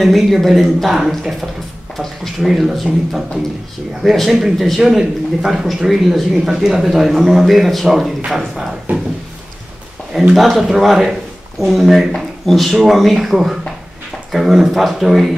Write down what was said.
Emilio Bellentani, che ha fatto costruire l'asilo infantile, sì. Aveva sempre intenzione di far costruire l'asilo infantile a Bedonia, ma non aveva soldi di farlo fare. È andato a trovare un suo amico che avevano fatto